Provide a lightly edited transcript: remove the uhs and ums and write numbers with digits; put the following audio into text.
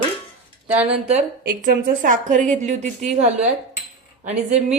त्यानंतर 1 चमचा साखर घेतली होती ती घालूयात आणि जे मीठ.